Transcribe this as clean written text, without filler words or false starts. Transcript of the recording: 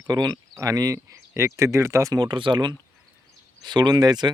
करून आणि 1 ते 1.5 तास मोटर चालून सोडून द्यायचं.